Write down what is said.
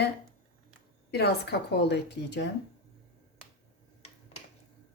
Biraz kakao ekleyeceğim.